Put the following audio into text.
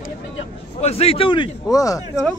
والزيتوني. واه.